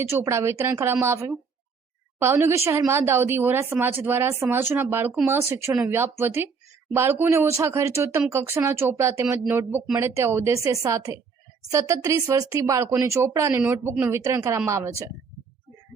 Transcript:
ચોપડા વિતરણ કરવામાં આવ્યું. ભાવનગર શહેરમાં દાઉદી વોરા સમાજ દ્વારા સમાજના બાળકોમાં શિક્ષણનો વ્યાપ વધે, બાળકોને ઓછા ખર્ચે ઉત્તમ કક્ષાના ચોપડા તેમજ નોટબુક મળે તેવા ઉદ્દેશ્ય સાથે સતત 30 વર્ષથી બાળકોને ચોપડા અને નોટબુકનું વિતરણ કરવામાં આવે છે.